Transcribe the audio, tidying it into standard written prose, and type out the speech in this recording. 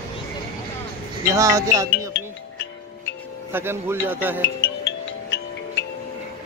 यहाँ आके आदमी अपनी थकन भूल जाता है।